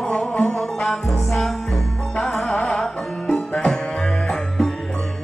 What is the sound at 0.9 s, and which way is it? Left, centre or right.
Music, centre.